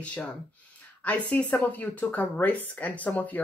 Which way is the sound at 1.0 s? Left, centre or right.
Centre.